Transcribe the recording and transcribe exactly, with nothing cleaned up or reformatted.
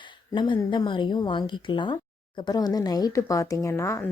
நம்ம இந்த மாதிரியும் வாங்கிக்கலாம். அதுக்கப்புறம் வந்து நைட்டு பார்த்திங்கன்னா.